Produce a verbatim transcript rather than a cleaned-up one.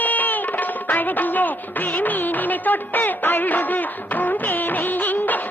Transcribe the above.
அழகிய விழிமீனினை தொட்டு அள்ளுது பூந்தேனை இங்கே.